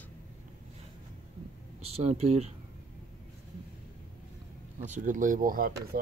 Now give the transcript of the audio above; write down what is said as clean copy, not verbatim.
Centipede. That's a good label. Happy with that.